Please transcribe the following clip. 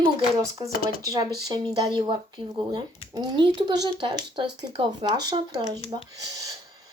Mogę rozkazywać, żebyście mi dali łapki w górę. Inni youtuberzy też, to jest tylko wasza prośba.